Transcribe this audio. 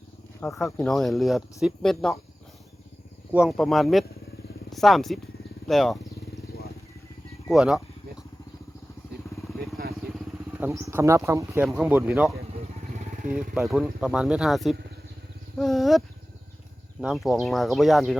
ຄັກໆ ພີ່ນ້ອງເອີຍ ເຫຼືອ 10 เมตรเนาะ กว้างประมาณเมตร 30 ได้เหรอ กว่าเนาะ เมตร 10 เมตร 50 คำนับคำแคมข้างบนพี่เนาะ ที่ไปพุ้นประมาณเมตร 50 เอิ้ด น้ำฟองมาก็บ่ย้านพี่น้อง